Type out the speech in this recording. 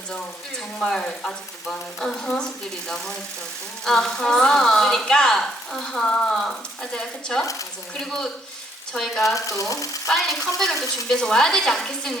정말 아직도 많은 콘텐츠들이 남아있다고 할 수 있으니까. 아하. 맞아요, 그쵸? 맞아요. 그리고 저희가 또 빨리 컴백을 또 준비해서 와야 되지 않겠습니까?